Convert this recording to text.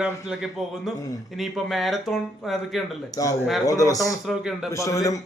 പ്രോഗ്രാംസിലൊക്കെ പോകുന്നു. ഇനിയിപ്പോ മാരത്തോൺ അതൊക്കെ ഉണ്ടല്ലേ, മാരത്തോൺ ഓട്ട മത്സരമൊക്കെ ഉണ്ട്. അപ്പൊ വിഷ്ണുവിനും.